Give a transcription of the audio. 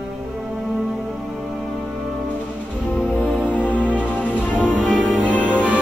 (no speech)